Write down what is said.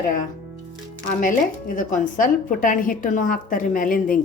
ಆಮೇಲೆ ಇದಕ್ಕೊಂದು ಸ್ವಲ್ಪ ಪುಟಾಣಿ ಹಿಟ್ಟನ್ನು ಹಾಕ್ತಾರೆ ಮ್ಯಾಲಿಂದ ಹಿಂಗೆ.